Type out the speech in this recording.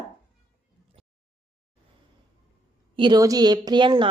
ఈరోజు ఏప్రిల్.